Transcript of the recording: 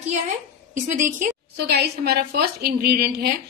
किया है। इसमें देखिए, सो गाइस हमारा फर्स्ट इंग्रेडिएंट है।